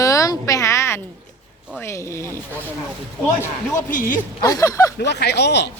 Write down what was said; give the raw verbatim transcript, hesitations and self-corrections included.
งไปหาอัน โอ้ย โอ้ยนึกว่าผี เอ้านึกว่าใครอ้อ